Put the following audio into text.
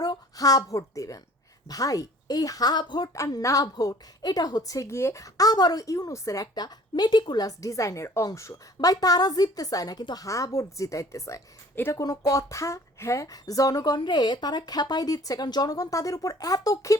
হা vote দিবেন। ভাই, এই হা ভোট আর না ভোট এটা হচ্ছে গিয়ে আবারও ইউনূসের একটা মেটিকুলাস ডিজাইনের অংশ। ভাই, তারা জিততে চায় না, কিন্তু হা ভোট জিতাইতে চায়। এটা কোনো কথা? হ্যাঁ, জনগণরে তারা খেপাই দিচ্ছে, কারণ জনগণ তাদের উপর এত ক্ষিপ্ত।